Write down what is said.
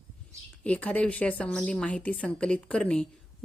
एखाद्या विषयासंबंधी माहिती संकलित करणे.